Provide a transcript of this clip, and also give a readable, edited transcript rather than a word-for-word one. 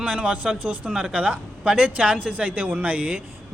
వర్షాలు చూస్తున్నారు కదా, పడే ఛాన్సెస్ అయితే ఉన్నాయి.